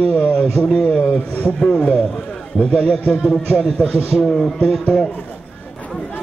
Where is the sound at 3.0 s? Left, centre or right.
Left.